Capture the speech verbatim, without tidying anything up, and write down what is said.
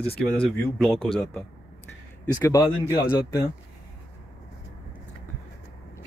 जिसकी वजह से व्यू ब्लॉक हो जाता। इसके बाद इनके आ जाते हैं।